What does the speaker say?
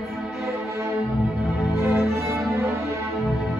(no speech)